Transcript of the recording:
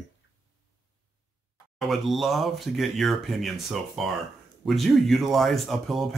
I would love to get your opinion so far. Would you utilize a PillowPack?